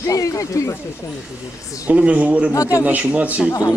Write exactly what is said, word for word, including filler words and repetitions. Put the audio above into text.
Коли ми говоримо про нашу націю, коли